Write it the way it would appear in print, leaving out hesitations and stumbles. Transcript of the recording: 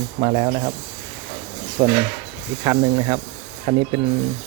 มาแล้วนะครับ ส่วนอีกคันหนึ่งนะครับ คันนี้เป็น